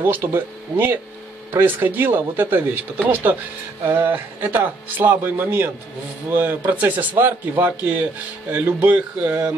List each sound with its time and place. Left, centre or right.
0.0 s a man's voice: right
9.3 s speech: right